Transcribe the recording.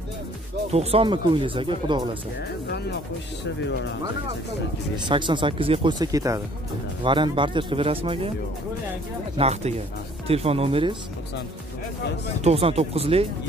90 mi ko'nglingiz aka, xudo xohlasa? Biron qo'shsa beraveramiz. 88 ga qo'shsa ketadi. Variant barter qilib berasizmi aka? Yo'q. Naqdiga. Telefon nomeringiz? 99 99lik.